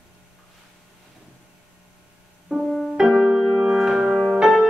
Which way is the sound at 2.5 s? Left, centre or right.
Right.